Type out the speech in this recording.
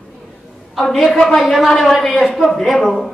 अब नेकपा एमाले भनेको यस्तो भेल हो।